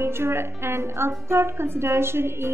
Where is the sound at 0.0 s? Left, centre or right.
Right.